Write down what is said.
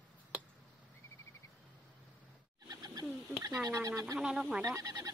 นอนนอนนอนต้องให้แม่ลูบหัวด้วย